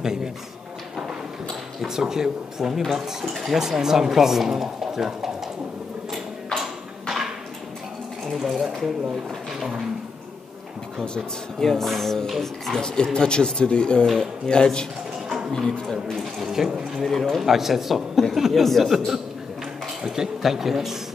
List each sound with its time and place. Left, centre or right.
0.0 s speech: centre
1.5 s speech: centre
6.6 s a sound: centre
8.4 s speech: centre
11.6 s speech: centre
12.7 s speech: centre
16.1 s speech: centre
17.0 s speech: centre
17.4 s speech: centre
18.5 s speech: centre
20.1 s speech: centre